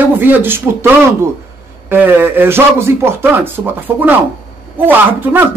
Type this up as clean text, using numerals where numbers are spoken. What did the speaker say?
Vinha disputando jogos importantes, o Botafogo não. O árbitro, na